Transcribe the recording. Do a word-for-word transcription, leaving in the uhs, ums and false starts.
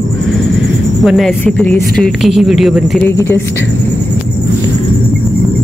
वरना ऐसी फिर ये स्ट्रीट की ही वीडियो बनती रहेगी जस्ट।